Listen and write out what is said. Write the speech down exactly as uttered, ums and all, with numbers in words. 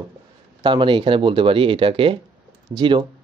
তার মানে এখানে বলতে পারি এটাকে জিরো।